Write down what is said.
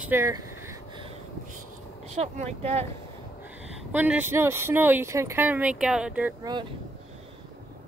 There. Something like that. When there's no snow, you can kind of make out a dirt road.